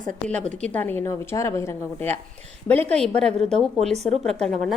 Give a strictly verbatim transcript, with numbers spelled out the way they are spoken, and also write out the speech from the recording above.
ಸತ್ತಿಲ್ಲ, ಬದುಕಿದ್ದಾನೆ ಎನ್ನುವ ವಿಚಾರ ಬಹಿರಂಗಗೊಂಡಿದೆ. ಬಳಿಕ ಇಬ್ಬರ ವಿರುದ್ಧವೂ ಪೊಲೀಸರು ಪ್ರಕರಣವನ್ನು.